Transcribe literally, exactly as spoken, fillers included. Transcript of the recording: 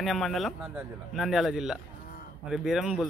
మండలం, నంద్యాల జిల్లా. నంద్యాల జిల్లా. మరి బీరం బుల్.